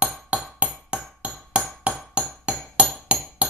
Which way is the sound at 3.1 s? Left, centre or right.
Centre.